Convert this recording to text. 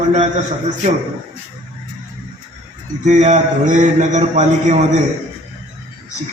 मंडळाचा सदस्य होतो. इथे या धुळे नगरपालिकेमध्ये.